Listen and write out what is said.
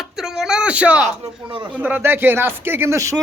মাত্র 1500। মাত্র 1500। বন্ধুরা দেখেন, আজকে কিন্তু।